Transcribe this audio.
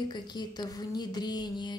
Какие-то внедрения.